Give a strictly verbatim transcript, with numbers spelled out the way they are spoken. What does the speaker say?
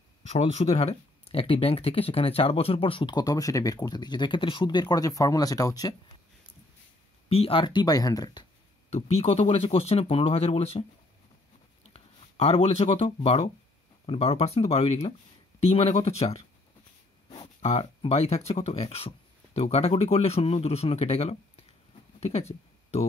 সরল সুদের হারে একটি ব্যাংক থেকে, সেখানে চার বছর পর সুদ কত হবে সেটা বের করতে দিয়েছে। তো এক্ষেত্রে সুদ বের করার যে ফর্মুলা সেটা হচ্ছে P R T by hundred. তো পি কত বলেছে কোশ্চেনে? পনেরো হাজার বলেছে। আর বলেছে কত? বারো, মানে বারো পার্সেন্ট, তো বারোই লিখলাম। টি মানে কত? চার, আর বাই থাকছে কত? একশো। তো কাটাকুটি করলে শূন্য, দুটো শূন্য কেটে গেল, ঠিক আছে। তো।